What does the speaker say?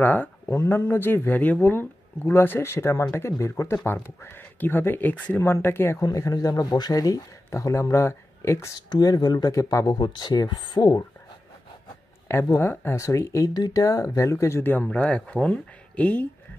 অন্যান্য যে ভ্যারিয়েবলগুলো আছে সেটার মানটাকে বের করতে পারবো। কিভাবে? এক্সের মানটাকে এখন এখানে যদি আমরা বসায় দিই, তাহলে আমরা x2 এর ভ্যালুটাকে পাবো হচ্ছে 4 এবং সরি, এই দুইটা ভ্যালুকে যদি আমরা এখন এই